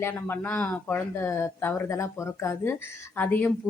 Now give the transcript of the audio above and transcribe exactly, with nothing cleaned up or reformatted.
கல்யாணம் பண்ணால் குழந்த தவறுதலாக பிறக்காது. அதையும்.